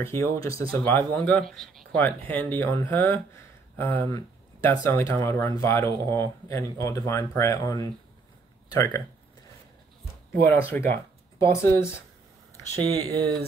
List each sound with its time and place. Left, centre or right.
0.0 s speech: centre
10.5 s speech: centre
12.7 s speech: centre